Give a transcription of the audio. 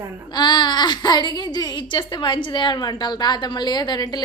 అడిగి ఇచ్చేస్తే మంచిదే అనమాట. వాళ్ళ తాతమ్మ లేదనంటే.